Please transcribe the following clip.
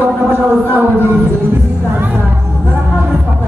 Пожалуй, самого удивительного танца.